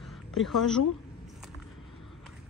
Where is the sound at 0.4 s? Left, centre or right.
Centre.